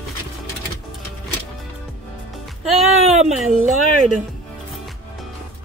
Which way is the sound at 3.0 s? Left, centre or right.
Centre.